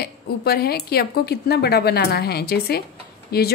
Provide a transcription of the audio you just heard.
ऊपर है कि आपको कितना बड़ा बनाना है। जैसे ये जो।